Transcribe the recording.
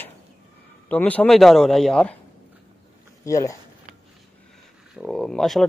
Tommy समझदार हो रहा है यार, ये ले। तो माशाल्लाह।